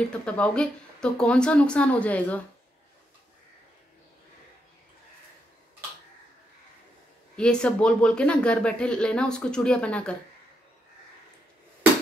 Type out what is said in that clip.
थपथपाओगे तो कौन सा नुकसान हो जाएगा? ये सब बोल बोल के ना घर बैठे लेना उसको चूड़ियाँ पहनाकर।